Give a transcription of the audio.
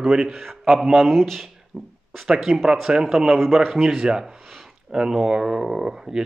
Говорит, обмануть с таким процентом на выборах нельзя. Но